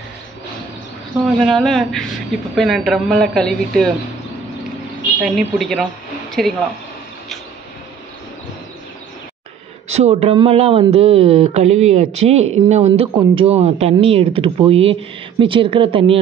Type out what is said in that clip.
So அதனால் இப்போ போய் நான் ட்ரம்மெல்லாம் கழுவிட்டு தண்ணி பிடிக்கிறோம், சரிங்களா? ஸோ ட்ரம்மெல்லாம் வந்து கழுவியாச்சு. இன்னும் வந்து கொஞ்சம் தண்ணி எடுத்துகிட்டு போய் மிச்சம் இருக்கிற தண்ணியை.